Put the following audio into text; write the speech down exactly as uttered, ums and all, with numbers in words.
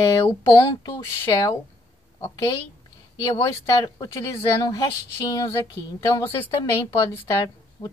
É, o ponto shell, ok? E eu vou estar utilizando restinhos aqui. Então, vocês também podem estar